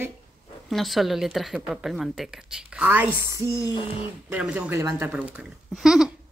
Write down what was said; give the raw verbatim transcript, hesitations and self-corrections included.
No solo le traje papel manteca, chicas. Ay, sí, pero me tengo que levantar para buscarlo.